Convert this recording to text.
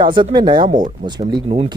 सियासत में नया मोड़। मुस्लिम लीग नून की।